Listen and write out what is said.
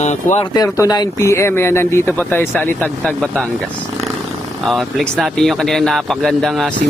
8:45 PM. Ayan, nandito pa tayo sa Alitagtag, Batangas. Flex natin yung kanilang napakagandang.